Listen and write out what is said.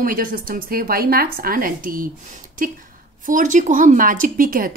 Major systems थे, WiMAX and LTE। ठीक, 4G को हम मैजिक भी कहते।